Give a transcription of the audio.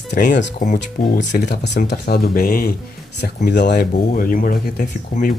Estranhas, como tipo, se ele tava sendo tratado bem, se a comida lá é boa, e o Murdock até ficou meio